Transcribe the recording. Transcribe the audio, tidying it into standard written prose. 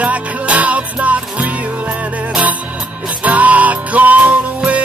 That cloud's not real and it's not gone away.